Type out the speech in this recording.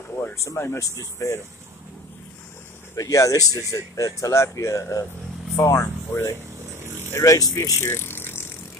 Water. Somebody must have just fed them. But yeah, this is a tilapia farm where they raise fish here.